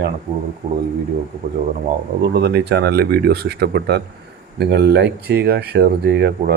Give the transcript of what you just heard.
കൂടുതൽ കൂടുതൽ വീഡിയോകൾക്ക് പ്രചോദനമാവുന്നത്. അതുകൊണ്ട് തന്നെ ഈ ചാനലിലെ വീഡിയോസ് ഇഷ്ടപ്പെട്ടാൽ നിങ്ങൾ ലൈക്ക് ചെയ്യുക, ഷെയർ ചെയ്യുക, കൂടാതെ.